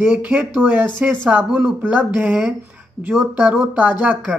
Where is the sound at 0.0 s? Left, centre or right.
Centre.